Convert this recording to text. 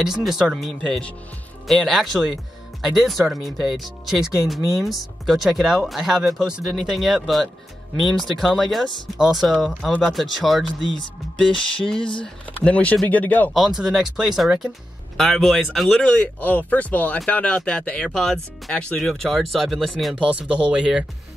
I just need to start a meme page. And actually, I did start a meme page, Chase Gaines Memes. Go check it out. I haven't posted anything yet, but memes to come, I guess. Also, I'm about to charge these bishes. Then we should be good to go. On to the next place, I reckon. All right, boys, I'm literally, oh, first of all, I found out that the AirPods actually do have a charge, so I've been listening to Impulsive the whole way here.